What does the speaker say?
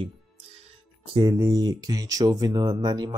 Que a gente ouve na animação.